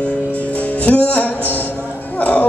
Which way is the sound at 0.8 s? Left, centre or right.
Left.